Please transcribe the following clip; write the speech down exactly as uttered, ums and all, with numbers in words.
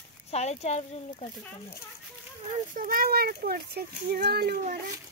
साढ़े चार बजे लोग काटी। ସବାଇ ପଡ଼ছে କିରଣ।